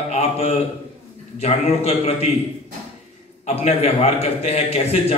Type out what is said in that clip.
आप जानवरों के प्रति अपना व्यवहार करते हैं, कैसे।